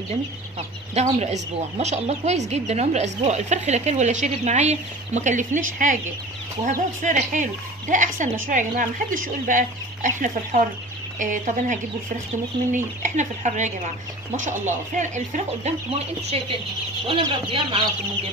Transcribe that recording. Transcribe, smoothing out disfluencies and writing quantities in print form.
قدامي ده عمر أسبوع، ما شاء الله كويس جدا، عمر أسبوع. الفرخ لا كل ولا شرب معايا، ما كلفنيش حاجة، وهبيعه بسعر حلو. ده أحسن مشروع يا جماعة، ما حدش يقول بقى إحنا في الحر، طب أنا هجيب الفراخ تموت مني. إحنا في الحر يا جماعة، ما شاء الله فعلا الفراخ قدامكم انتوا شايفينها، وأنا مربياها معاكم من.